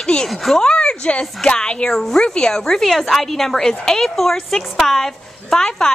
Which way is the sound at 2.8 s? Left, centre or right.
Centre.